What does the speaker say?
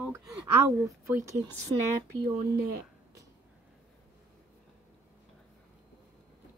I will freaking snap your neck.